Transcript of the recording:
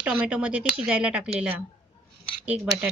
टोमॅटोमध्ये ते शिजायला टाकलेला. एक बटाटा.